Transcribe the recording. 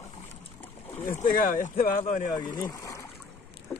यस्तै भएको त हो नि अघि नि।